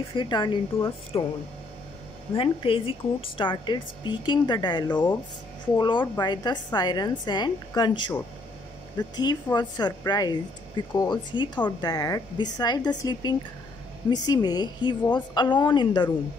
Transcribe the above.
He turned into a stone. When Crazy Coot started speaking the dialogues, followed by the sirens and gunshot, the thief was surprised because he thought that beside the sleeping Missy May, he was alone in the room.